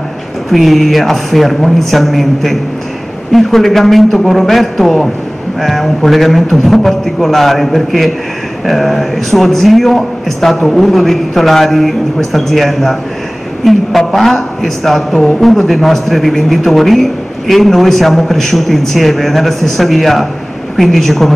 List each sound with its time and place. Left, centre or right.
0.5 s a woman's voice: centre